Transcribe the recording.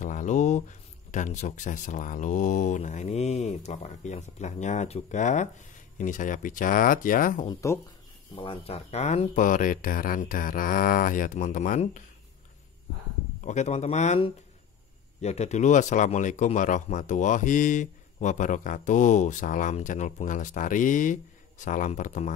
Selalu dan sukses selalu. Nah, ini telapak kaki yang sebelahnya juga ini saya pijat ya untuk melancarkan peredaran darah ya teman-teman. Oke teman-teman, ya udah dulu. Assalamualaikum warahmatullahi wabarakatuh. Salam channel Bunga Lestari, salam pertemanan.